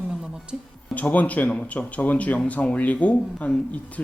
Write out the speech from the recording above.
명 넘었지? 저번 주에 넘었죠. 저번 주 영상 올리고 한 이틀.